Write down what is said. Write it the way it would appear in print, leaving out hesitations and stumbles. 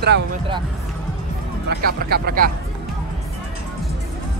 Entrar, vamos entrar. Pra cá, pra cá, pra cá.